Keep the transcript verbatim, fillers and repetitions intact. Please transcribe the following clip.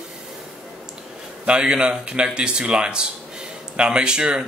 Now you're gonna connect these two lines. Now make sure